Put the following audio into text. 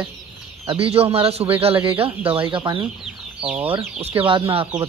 अभी जो हमारा सुबह का लगेगा दवाई का पानी, और उसके बाद मैं आपको।